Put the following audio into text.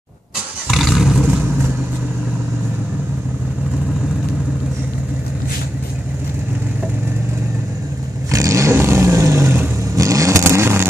(no speech)